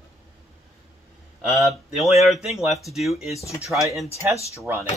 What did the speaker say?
The only other thing left to do is to try and test run it.